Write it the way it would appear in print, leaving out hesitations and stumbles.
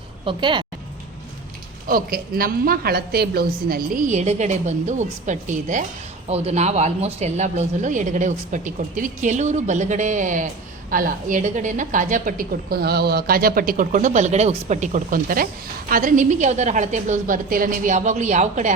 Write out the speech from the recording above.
Okay, ನಮ್ಮ ಅಳತೆ ಬ್ಲೌಸಿನಲ್ಲಿ ಎಡಗಡೆ ಬಂದು ಉಕ್ಸ್ಪಟ್ಟಿ ಇದೆ. ಹೌದು, ನಾವು ಆಲ್ಮೋಸ್ಟ್ ಎಲ್ಲ ಬ್ಲೌಸಲ್ಲೂ ಎಡಗಡೆ ಉಕ್ಸ್ಪಟ್ಟಿ ಕೊಡ್ತೀವಿ. ಕೆಲವರು ಬಲಗಡೆ ಅಲ್ಲ, ಎಡಗಡೆನ ಕಾಜಾಪಟ್ಟಿ ಕೊಡ್ಕೊಂಡು ಬಲಗಡೆ ಉಕ್ಸ್ಪಟ್ಟಿ ಕೊಡ್ಕೊತಾರೆ. ಆದರೆ ನಿಮಗೆ ಯಾವ್ದಾರು ಅಳತೆ ಬ್ಲೌಸ್ ಬರುತ್ತೆ ಇಲ್ಲ, ನೀವು ಯಾವಾಗಲೂ ಯಾವ ಕಡೆ.